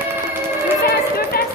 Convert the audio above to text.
Do it fast, do it fast.